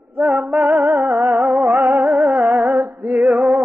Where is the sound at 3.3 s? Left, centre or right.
Centre.